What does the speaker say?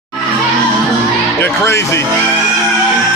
Get crazy.